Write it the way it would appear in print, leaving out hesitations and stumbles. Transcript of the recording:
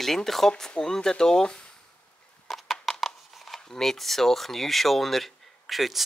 Zylinderkopf unten hier mit so Knieschoner geschützt.